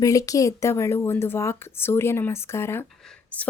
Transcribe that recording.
ಬೆಳಿಗ್ಗೆ ಎದ್ದವಳು ಒಂದು ವಾಕ್, ಸೂರ್ಯ ನಮಸ್ಕಾರ.